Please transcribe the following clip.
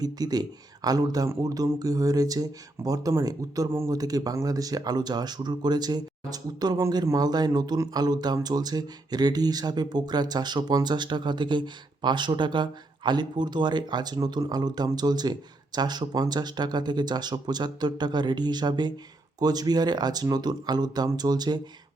ভিত্তিতে আলুর দাম ঊর্ধ্বমুখী হয়ে রয়েছে। বর্তমানে উত্তরবঙ্গ থেকে বাংলাদেশে আলু যাওয়া শুরু করেছে। আজ উত্তরবঙ্গের মালদায় নতুন আলুর দাম চলছে রেডি হিসাবে পোখরাজ 450 টাকা থেকে 500 টাকা। আলিপুরদুয়ারে আজ নতুন আলুর দাম চলছে 450 টাকা থেকে 475 টাকা রেডি হিসাবে। কোচবিহারে আজ নতুন আলুর দাম চলছে।